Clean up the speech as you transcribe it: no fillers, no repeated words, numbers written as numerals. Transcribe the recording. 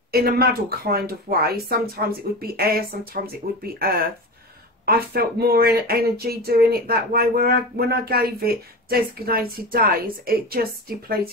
In a muddle kind of way. Sometimes it would be air, sometimes it would be earth. I felt more energy doing it that way, where when I gave it designated days, it just depleted.